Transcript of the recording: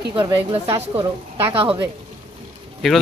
কি করবে, এগুলো চাষ করো, টাকা হবে। এগুলো।